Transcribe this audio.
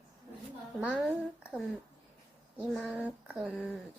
이만큼, 이만큼.